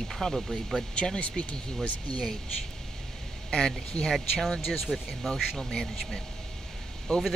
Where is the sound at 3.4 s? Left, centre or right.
Left.